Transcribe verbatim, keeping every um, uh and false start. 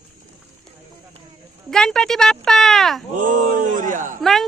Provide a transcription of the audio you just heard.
Ganpati Bappa Morya. मंग.